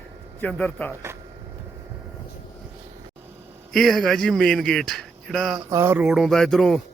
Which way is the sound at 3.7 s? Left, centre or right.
Centre.